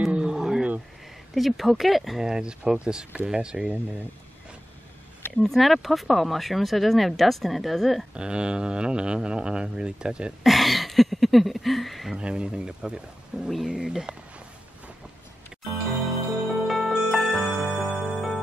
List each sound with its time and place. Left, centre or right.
0.1 s roaring cats: centre
1.3 s speech: centre
2.2 s speech: centre
5.5 s speech: centre
8.1 s speech: right
10.4 s speech: centre
12.2 s speech: right
15.6 s music: centre